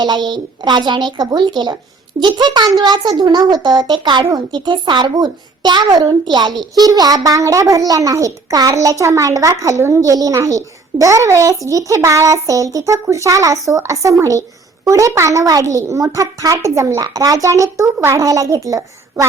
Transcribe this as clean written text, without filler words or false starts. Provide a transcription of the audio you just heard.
येईन. राजाने कबूल केलं. जिथे तांदूळाचं धुणं होतं ते काढून तिथे सारवून त्यावरून ती आली. हिरव्या बांगड्या भरल्या नाहीत, कारल्याच्या मांडवा खालून गेली नाही. दरवेळेस जिथे बाळ असेल तिथं खुशाल असो असं म्हणे. पुढे पानं वाढली, मोठा थाट जमला. राजाने तूप वाढायला घेतलं.